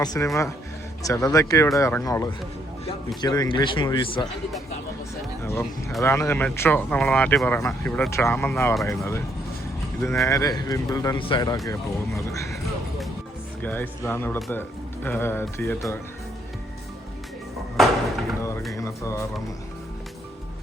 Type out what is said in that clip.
Cinema ചിലതൊക്കെ ഇവിടെ ഇറങ്ങുള്ളൂ, മിക്കതും ഇംഗ്ലീഷ് മൂവീസാണ്. അപ്പം അതാണ് മെട്രോ നമ്മളെ നാട്ടിൽ പറയണ, ഇവിടെ ട്രാം എന്നാണ് പറയുന്നത്. ഇത് നേരെ വിംബിൾഡൺ സൈഡൊക്കെയാണ് പോകുന്നത്. ഗൈസ്, ഇതാണ് ഇവിടുത്തെ തിയേറ്റർ. ഇങ്ങനെ തുറന്ന്.